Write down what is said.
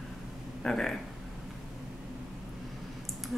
Okay.